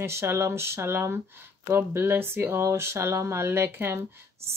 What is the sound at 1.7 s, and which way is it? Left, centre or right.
Female singing, right.